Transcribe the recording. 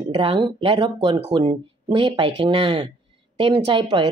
รั้งและรบกวนคุณไม่ให้ไปข้างหน้า เต็มใจปล่อย